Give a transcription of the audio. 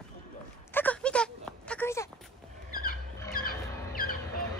タコ見て、タコ見て。